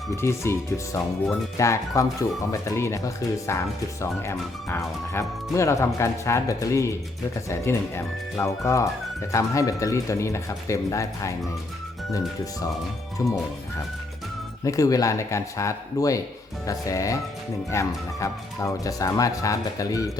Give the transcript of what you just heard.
อยู่ที่ 4.2 โวลต์ จากความจุของแบตเตอรี่นะก็คือ 3.2 แอมป์อาวนะครับ เมื่อเราทำการชาร์จแบตเตอรี่ด้วยกระแสที่ 1 แอมป์เราก็จะทำให้แบตเตอรี่ตัวนี้นะครับเต็มได้ภายใน 1.2 ชั่วโมงนะครับ นี่คือเวลาในการชาร์จด้วยกระแส 1 แอมป์นะครับ เราจะสามารถชาร์จแบตเตอรี่